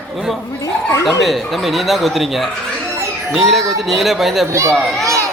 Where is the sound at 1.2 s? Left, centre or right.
Centre.